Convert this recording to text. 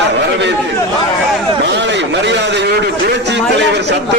வரவேற்று மாலை மரியாதையோடு புரட்சி தலைவர் சத்த.